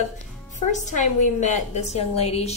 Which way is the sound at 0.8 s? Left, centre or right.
Centre.